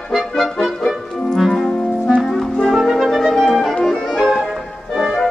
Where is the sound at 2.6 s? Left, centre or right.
Centre.